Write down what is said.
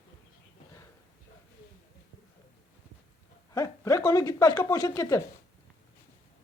Heh, bırak onu, git başka poşet getir.